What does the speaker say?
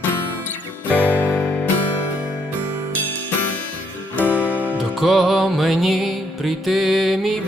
До кого мені прийти, мій?